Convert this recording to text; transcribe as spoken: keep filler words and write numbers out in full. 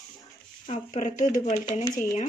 അപ്പുറത്തും ഇതുപോലെ തന്നെ ചെയ്യാം.